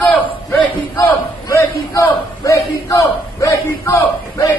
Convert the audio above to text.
México, México, México, México, México.